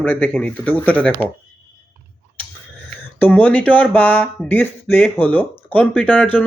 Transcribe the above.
আমরা দেখে নিই। তো উত্তরটা দেখো, তো মনিটর বা ডিসপ্লে হলো কম্পিউটারের জন্য।